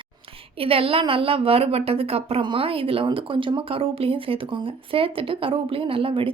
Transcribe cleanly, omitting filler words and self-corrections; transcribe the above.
இதெல்லாம் நல்லா வறுபட்டதுக்கு அப்புறமா இதில் வந்து கொஞ்சமாக கருவேப்பிலையும் சேர்த்துக்கோங்க. சேர்த்துட்டு கருவேப்பிலையும் நல்லா.